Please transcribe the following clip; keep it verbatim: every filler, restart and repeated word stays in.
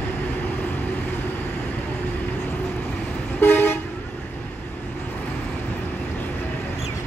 (no speech)